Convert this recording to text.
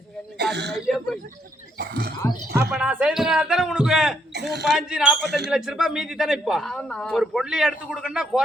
நீ காசு கையிலே போயிடுச்சு. அப்ப நான் செய்தனால தானே உனக்கு 3 5 45 லட்சம் ரூபாய் மீதி தானே இப்போ. ஆமா. ஒரு பொருளை எடுத்து கொடுக்கணும்னா.